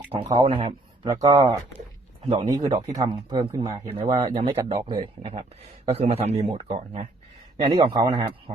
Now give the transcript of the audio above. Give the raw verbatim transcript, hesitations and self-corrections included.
ของเขานะครับ แล้วก็ ดอกนี้คือดอกที่ทำเพิ่มขึ้นมาเห็นไหมว่ายังไม่กัดดอกเลยนะครับ ก็คือมาทำรีโมทก่อนนะเนี่ยอันนี้ของเขานะครับ